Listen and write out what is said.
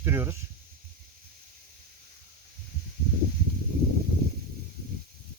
Sürüyoruz.